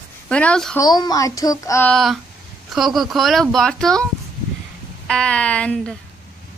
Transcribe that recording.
When I was home, I took a Coca-Cola bottle and